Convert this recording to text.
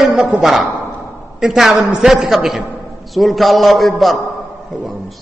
Ma ku baraa intaadan masaajidka ka bixin? Rasuulka Allah ibar.